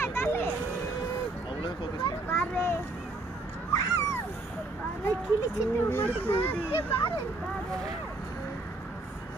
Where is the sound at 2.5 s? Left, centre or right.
Left.